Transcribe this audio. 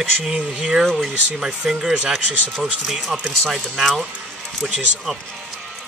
Section here where you see my finger is actually supposed to be up inside the mount, which is up.